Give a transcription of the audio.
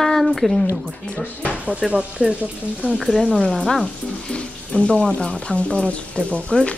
그릭 요거트. 어제 마트에서 좀 산 그래놀라랑 운동하다가 당 떨어질 때 먹을